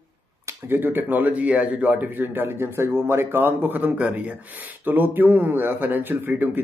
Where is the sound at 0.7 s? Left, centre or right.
Right.